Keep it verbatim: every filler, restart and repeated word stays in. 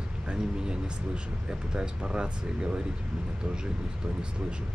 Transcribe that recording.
Они меня не слышат. Я пытаюсь по рации говорить, меня тоже никто не слышит.